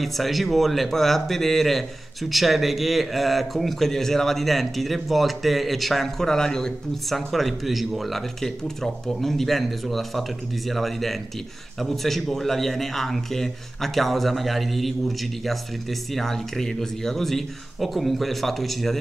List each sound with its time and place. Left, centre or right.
0.0 s a man's voice: centre